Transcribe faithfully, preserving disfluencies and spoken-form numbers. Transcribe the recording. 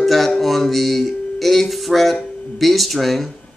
Put that on the eighth fret B string.